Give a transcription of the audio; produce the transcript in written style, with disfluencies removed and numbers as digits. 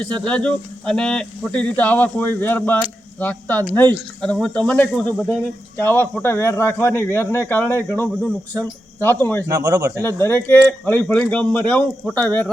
રહેજો અને ખોટી રીતે આવા કોઈ વેર બાર રાખતા નહીં. અને હું તમને કહું છું બધાને કે આવા ખોટા વેર રાખવાની વેરને કારણે ઘણું બધું નુકસાન થતું હોય છે. ના, બરોબર છે. એટલે દરેકે હળી ફળી ગામમાં રહેવું, ખોટા વેર.